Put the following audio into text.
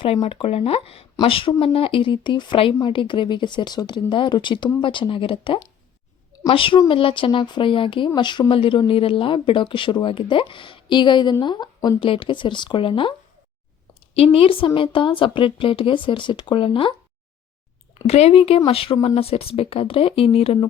Fry ಮಾಡ್ಕೊಳ್ಳೋಣ. ಮಶ್ರೂಮನ್ನು ಈ ರೀತಿ ಫ್ರೈ ಮಾಡಿ ಗ್ರೇವಿಗೆ ಸೇರಿಸೋದ್ರಿಂದ ರುಚಿ ತುಂಬ ಚೆನ್ನಾಗಿರುತ್ತೆ. ಮಶ್ರೂಮ್ ಎಲ್ಲ ಚೆನ್ನಾಗಿ ಫ್ರೈ ಆಗಿ ಮಶ್ರೂಮಲ್ಲಿರೋ ನೀರೆಲ್ಲ ಬಿಡೋಕ್ಕೆ ಶುರುವಾಗಿದೆ. ಈಗ ಇದನ್ನು ಒಂದು ಪ್ಲೇಟ್ಗೆ ಸೇರಿಸ್ಕೊಳ್ಳೋಣ. ಈ ನೀರು ಸಮೇತ ಸಪ್ರೇಟ್ ಪ್ಲೇಟ್ಗೆ ಸೇರಿಸಿಟ್ಕೊಳ್ಳೋಣ. ಗ್ರೇವಿಗೆ ಮಶ್ರೂಮನ್ನು ಸೇರಿಸಬೇಕಾದ್ರೆ ಈ ನೀರನ್ನು